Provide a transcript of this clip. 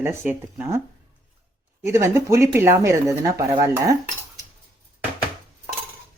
சேர்த்துக்கலாம். இது வந்து புளிப்பு இல்லாமல் இருந்ததுன்னா பரவாயில்ல.